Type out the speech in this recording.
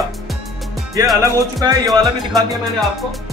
ये अलग हो चुका है, ये वाला भी दिखा दिया मैंने आपको।